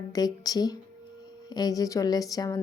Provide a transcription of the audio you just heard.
দেখছি। এই যে চলে এসছে আমাদের।